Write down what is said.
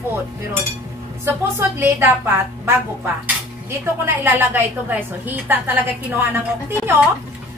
Food. Pero supposedly dapat bago pa. Dito ko na ilalagay ito, guys. So hita talaga kinuha ng okti nyo.